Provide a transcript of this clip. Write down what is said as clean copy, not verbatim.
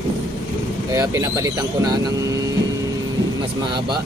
Kaya pinapalitan ko na ng mas mahaba.